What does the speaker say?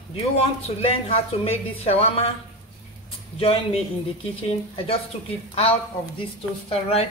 Do you want to learn how to make this shawarma? Join me in the kitchen. I just took it out of this toaster right.